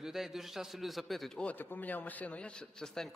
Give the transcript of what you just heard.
Людей дуже часто люди запитують: "О, ти поміняв машину?" Я частенько.